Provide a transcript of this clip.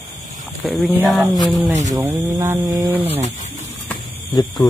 Kayak winginane meneh iki, wong winginane meneh. Jedul.